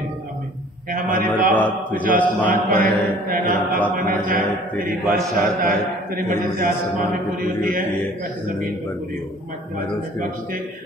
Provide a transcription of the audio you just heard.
आमीन। ऐ हमारे बाप, तू जो आसमान पर है, तेरा नाम पाक माना जाए, तेरी बादशाहत आए, तेरी मर्जी से आसमान में पूरी होती है वैसे ज़मीन पर भी हो। हमारे रोज़ की बख्श दे।